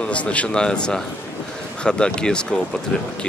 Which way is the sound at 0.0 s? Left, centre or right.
Centre.